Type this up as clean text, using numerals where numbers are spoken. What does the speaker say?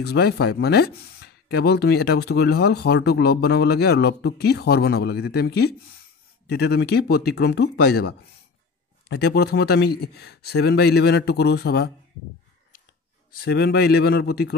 6/5। মানে কেৱল তুমি এটা বস্তু কৰিলে হ'ল, হৰটোক লব বনাব লাগে আৰু লবটোক কি হৰ বনাব লাগে। তেতিয়া তুমি কি প্ৰতিক্ৰমটো পাই যাবা। এতিয়া প্ৰথমতে আমি 7/11ৰটো কৰোঁ। চাবা, 7/11ৰ প্ৰতিক্ৰম।